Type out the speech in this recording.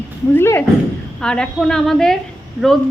বুঝলে? আর এখন আমাদের রোদ।